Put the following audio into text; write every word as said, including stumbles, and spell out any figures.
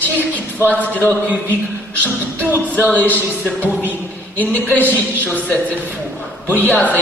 Тільки двадцять років вік, щоб тут залишився повік. І не кажіть, що все це фу, бо я за.